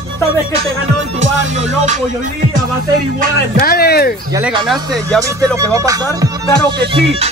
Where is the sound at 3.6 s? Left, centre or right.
Left.